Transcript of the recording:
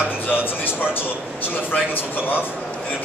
Happens, some of these parts will, some of the fragments will come off, and it